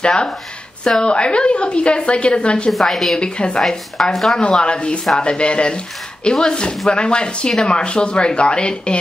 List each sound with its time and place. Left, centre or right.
0.0 s a woman's voice: left
2.8 s a woman's voice: centre
3.2 s a woman's voice: left
3.6 s a woman's voice: centre
4.4 s a woman's voice: left